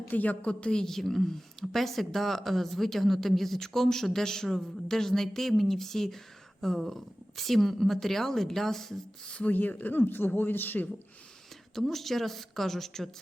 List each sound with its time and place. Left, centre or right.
0.1 s a woman's voice: left; by 9.3 s centre
9.3 s speech: left
11.7 s a woman's voice: centre